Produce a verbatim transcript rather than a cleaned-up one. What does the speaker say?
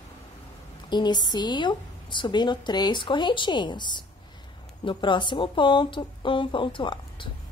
Inicio subindo três correntinhas. No próximo ponto, um ponto alto.